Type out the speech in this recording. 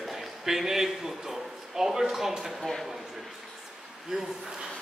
Been able to overcome the problems with you.